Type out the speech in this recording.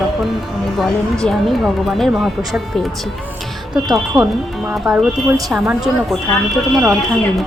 তখন উনি বলেন যে আমি ভগবানের মহাপ্রসাদ পেয়েছি। তো তখন মা পার্বতী বলছে, আমার জন্য কোথায়, আমি তো তোমার অর্ধাঙ্গিনী।